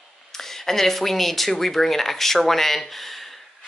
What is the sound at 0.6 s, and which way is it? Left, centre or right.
Speech, centre.